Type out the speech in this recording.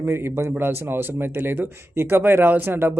మీరు ఇబ్బంది పడాల్సిన అవసరం అయితే లేదు. ఇకపై రావాల్సిన డబ్బులు.